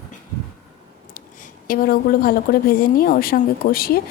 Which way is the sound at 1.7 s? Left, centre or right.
Left.